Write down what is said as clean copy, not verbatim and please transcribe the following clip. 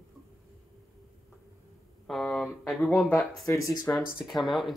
And we want that 36 grams to come out.